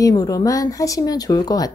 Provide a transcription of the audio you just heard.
으로만 하시면 좋을 것 같아요.